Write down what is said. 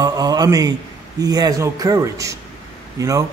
I mean, he has no courage, you know.